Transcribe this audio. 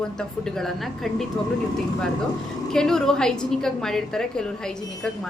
ಫುಡ್ಗಳನ್ನು ಖಂಡಿತವಾಗ್ಲೂ ನೀವು ತಿನ್ನಬಾರ್ದು. ಕೆಲವರು ಹೈಜಿನಿಕ್ಕಾಗಿ ಮಾಡಿರ್ತಾರೆ, ಕೆಲವರು ಹೈಜಿನಿಕ್ಕಾಗಿ.